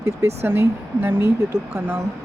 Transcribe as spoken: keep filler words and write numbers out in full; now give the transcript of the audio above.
Підписаний на мій YouTube канал.